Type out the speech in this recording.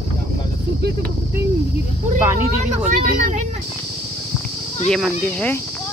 पानी देवी बोलते हैं। ये मंदिर है।